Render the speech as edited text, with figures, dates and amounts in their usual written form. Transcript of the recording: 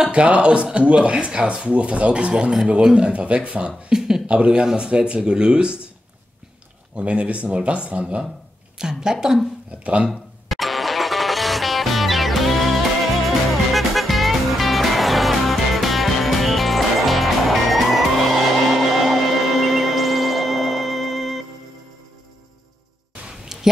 Chaos pur, war das Chaos pur, versautes Wochenende, wir wollten einfach wegfahren. Aber wir haben das Rätsel gelöst. Und wenn ihr wissen wollt, was dran war, dann bleibt dran. Bleibt dran.